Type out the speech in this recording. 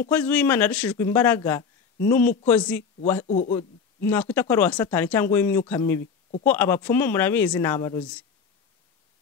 Umukozi w'Imana arushijwe imbaraga n'umukozi nakwita ko ari uwa Satani cyangwa w'imyuka mibi, kuko abapfumu murabizi ni abarozi.